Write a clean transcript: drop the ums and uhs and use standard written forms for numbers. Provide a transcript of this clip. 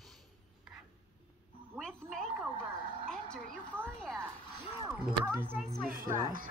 With Makeover, enter Euphoria. New Body Power Stay Suede ya. Brush.